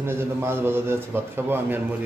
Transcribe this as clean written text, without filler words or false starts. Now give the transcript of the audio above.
জন্য মাছ ভাজা দিয়ে ভাত খাবো আমি আর মরি।